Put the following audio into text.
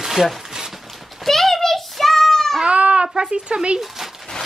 Yeah. Baby shark! Ah, press his tummy.